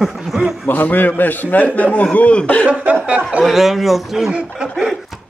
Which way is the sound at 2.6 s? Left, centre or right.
Centre.